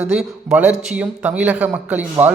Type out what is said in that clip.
வளர்ச்சியும் தமிழக மக்களின்.